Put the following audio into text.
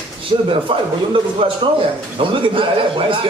Should have been a fighter, but your knuckles a lot stronger. Yeah. Don't look at me like that, boy. I ain't scared.